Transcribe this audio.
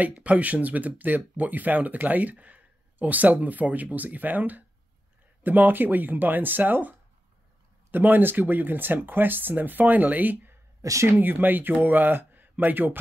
Make potions with the what you found at the glade, or sell them the forageables that you found. The market, where you can buy and sell. The Miners Guild, where you can attempt quests. And then finally, assuming you've made your